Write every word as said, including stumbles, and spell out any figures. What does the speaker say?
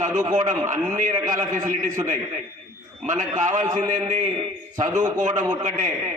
చదువుకోవడం అన్ని రకాల ఫెసిలిటీస్ ఉన్నాయి. మనకు కావాల్సింది ఏంది? చదువుకోవడం ఒక్కటే.